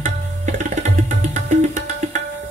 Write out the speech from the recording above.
(no speech)